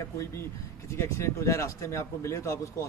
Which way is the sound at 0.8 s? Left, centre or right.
Left.